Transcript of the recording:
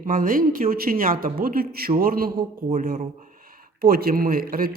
Маленькі оченята будуть чорного кольору. Потім ми